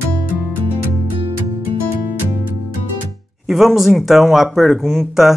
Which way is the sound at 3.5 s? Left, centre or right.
Centre.